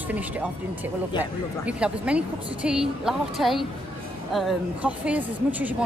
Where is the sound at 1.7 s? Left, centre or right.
Centre.